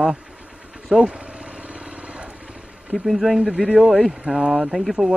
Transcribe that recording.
So keep enjoying the video है। Thank you for.